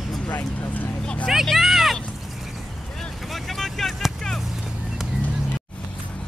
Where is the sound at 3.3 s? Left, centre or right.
Centre.